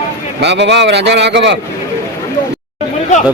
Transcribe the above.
വാ വാ, ഒരു അഞ്ചാളാക്ക വാ.